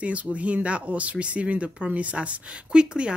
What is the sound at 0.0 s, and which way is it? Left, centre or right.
Speech, right.